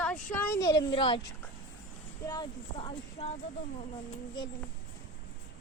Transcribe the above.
Aşağı inelim birazcık. Birazcık da aşağıda dolanalım, gelin.